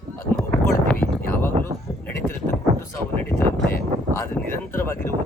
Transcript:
ಅದನ್ನ ಒಪ್ಕೊಳ್ತೀವಿ. ಯಾವಾಗಲೂ ನಡೀತಿರುತ್ತೆ, ಹುಟ್ಟು ಸಾವು ನಡೀತಿರುತ್ತೆ. ಆದರೆ ನಿರಂತರವಾಗಿರುವುದು.